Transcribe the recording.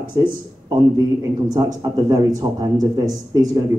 Taxes on the income tax at the very top end of this. These are going to be